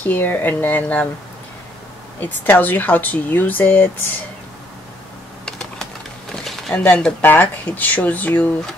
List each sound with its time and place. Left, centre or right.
0.0 s speech: left
2.1 s speech: left
5.4 s typing: centre
6.3 s a sound: centre
7.2 s speech: left